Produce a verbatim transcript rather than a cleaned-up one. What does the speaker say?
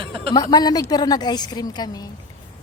Ma- malamig pero nag-ice cream kami.